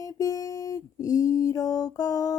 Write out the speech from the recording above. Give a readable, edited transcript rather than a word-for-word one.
빛 잃어가.